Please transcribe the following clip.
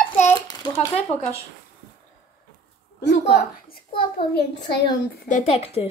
Bohater, pokaż. Lupa. Szkło powiększające. Detektyw.